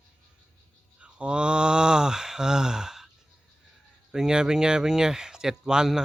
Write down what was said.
อ๋อ เป็นไง เป็นไง เป็นไง 7 วันนะ